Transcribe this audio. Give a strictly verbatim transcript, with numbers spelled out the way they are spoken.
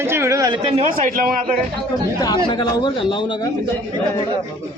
त्यांचे व्हिडिओ झाले, त्यांनी हो साईडला. मग आता काय? इथं हात नका लावू बरं का, लावू नका.